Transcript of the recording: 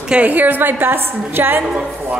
Okay, here's my best Jen.